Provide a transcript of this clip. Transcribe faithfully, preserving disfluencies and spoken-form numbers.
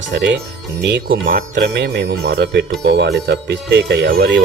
సరే నీకు మాత్రమే మేము మొర్రపెట్టుకోవాలి తప్పిస్తే ఇక ఎవరి.